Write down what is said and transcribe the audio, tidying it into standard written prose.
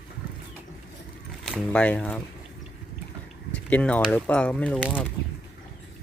กินใบครับ จะกินหน่อหรือเปล่าก็ไม่รู้ครับ